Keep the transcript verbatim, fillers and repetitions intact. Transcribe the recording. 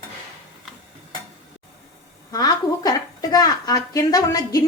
ఆకు కరెక్ట్గా ఆ కింద ఉన్న గిన్నె.